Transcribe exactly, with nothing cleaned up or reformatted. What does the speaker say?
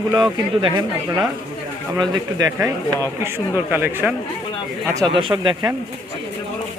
গুলো কিন্তু দেখেন আপনারা, আমরা যদি একটু দেখাই, ওয়াও, কি সুন্দর কালেকশন। আচ্ছা দর্শক দেখেন।